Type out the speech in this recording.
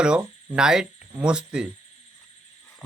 হলো নাইট মস্তি।